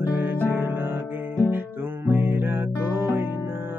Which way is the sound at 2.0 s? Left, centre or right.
Right.